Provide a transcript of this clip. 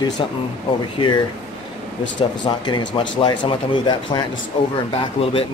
Do something over here. This stuff is not getting as much light, so I'm going to have to move that plant just over and back a little bit.